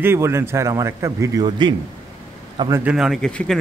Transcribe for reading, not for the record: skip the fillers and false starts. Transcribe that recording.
নিজেই বললেন, স্যার আমার একটা ভিডিও দিন, আপনার জন্য অনেকে শিখে।